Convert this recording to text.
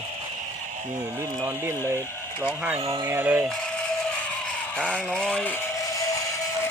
นี่ดิ้นนอนดิ้นเลยร้องไห้งอแงเลย ช้างน้อย